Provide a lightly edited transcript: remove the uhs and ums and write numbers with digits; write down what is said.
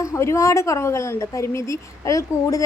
ഒരുപാട് കുറവുകളുണ്ട്, പരിമിതികൾ കൂടുതൽ.